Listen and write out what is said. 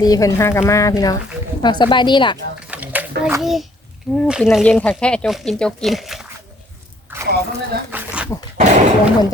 ดีเพิ่นหากะมาพี่น้องเอาสบายดีล่ะ สวัสดี กินน้ำเย็นค่ะแค่จกกินจกกิน ลงเพิ่น